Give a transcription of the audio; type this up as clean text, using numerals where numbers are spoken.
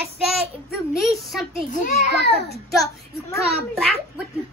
I said if you need something, you just walk up the door. You come back with me.